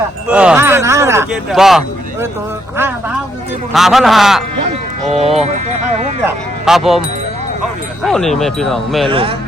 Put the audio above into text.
เออ บ่ เออตัว5 5 5,500โอ้ ครับผม โอ้นี่แม่พี่น้องแม่ลูก